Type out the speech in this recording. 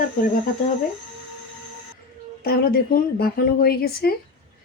তারপরে বাফাতে হবে। তাহলে দেখুন বাফানো হয়ে গেছে।